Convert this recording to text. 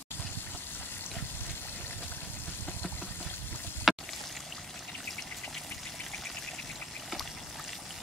(no speech)